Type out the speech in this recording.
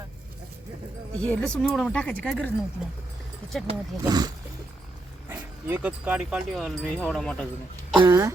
हे लसूण एवढं टाकायची काय गरज नव्हती मग. हे चटणी होती ह्याच्यात. एकच काडी काढली आणि एवढा मोठा जुना. हा.